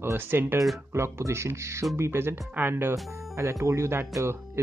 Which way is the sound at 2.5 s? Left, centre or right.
Right.